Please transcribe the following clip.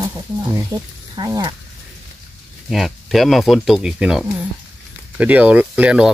พี่น้อง นี่ เห็ดหายาก ยาก แถมมาฝนตกอีกพี่น้อง ก็เดี๋ยวแล่นออก